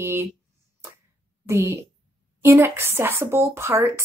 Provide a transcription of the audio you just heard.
The inaccessible part